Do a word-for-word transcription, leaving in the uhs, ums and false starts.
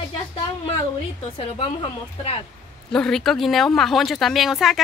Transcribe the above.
Ya están maduritos, se los vamos a mostrar. Los ricos guineos majonchos también, o sea que